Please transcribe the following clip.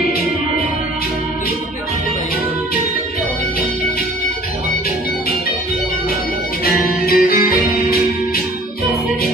(no speech)